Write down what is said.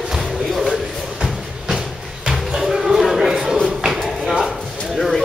You're